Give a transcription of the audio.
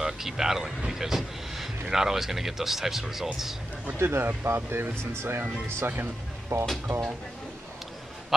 keep battling because you're not always going to get those types of results. What did Bob Davidson say on the second balk call?